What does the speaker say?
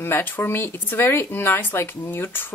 match for me. It's very nice, like neutral.